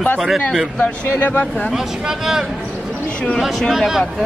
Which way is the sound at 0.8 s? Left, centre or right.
Left.